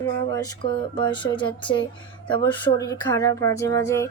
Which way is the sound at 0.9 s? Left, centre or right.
Centre.